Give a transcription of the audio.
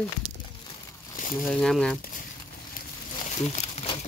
เฮ้ย งามงาม